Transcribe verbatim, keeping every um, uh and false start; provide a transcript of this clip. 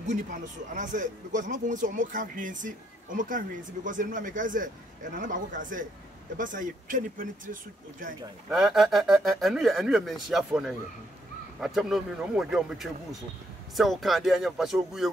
Gu nipa no so anaasɛ because amanfoɔ hu sɛ ɔmo ka hwee nsi, ɔmo ka hwee nsi, because ɛnu a meka sɛ ɛnana baako ka sɛ ɛba saa yɛtwa nipa no tiri so odwan. Ɛno yɛ ɛno yɛ manhyiafoɔ no yɛ atam no mi no ɔmo wɔ dwa ɔmo bɛtwa gu so sɛ woka adeɛ ɛnyɛ papa sɛ ogu yɛ.